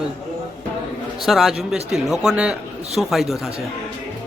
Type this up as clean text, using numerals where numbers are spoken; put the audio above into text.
Sir, આ ઝુંબેશથી લોકોને શું ફાયદો થશે?